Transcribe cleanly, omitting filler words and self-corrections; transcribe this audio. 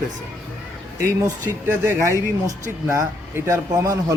এই মসজিদটা যে গাইবী মসজিদ না, এটার প্রমাণ হল।